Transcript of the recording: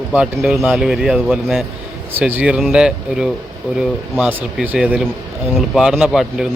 പാട്ടിന്റെ ഒരു 4 വരി, അതുപോലെ തന്നെ സജീറിന്റെ ഒരു മാസ്റ്റർ പീസ് ഏതെങ്കിലും നിങ്ങൾ പാടുന്ന പാട്ടിന്റെ ഒരു